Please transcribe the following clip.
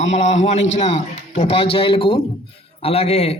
మమ్మల్ని ఆహ్వానించిన ఉపాధ్యాయులకు అలాగే.